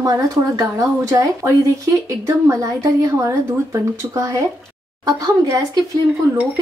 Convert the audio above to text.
हमारा थोड़ा गाढ़ा हो जाए। और ये देखिए एकदम मलाईदार ये हमारा दूध बन चुका है। अब हम गैस की फ्लेम को लो पे